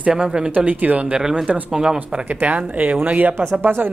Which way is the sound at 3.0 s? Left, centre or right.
Right.